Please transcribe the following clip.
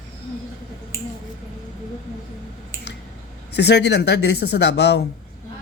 Si Sir Dilantar diri sa Davao.